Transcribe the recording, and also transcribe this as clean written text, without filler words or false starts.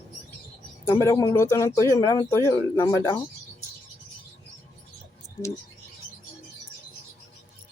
Tamad ako magluto ng tuyo. Maraming tuyo. Tamad ako.